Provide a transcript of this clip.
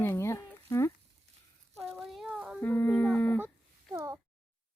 อย่างเงี้ยหืม Oi,